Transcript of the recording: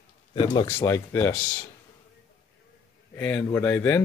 That looks like this. And what I then